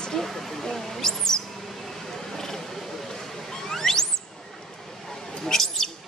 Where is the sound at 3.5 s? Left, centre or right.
Centre.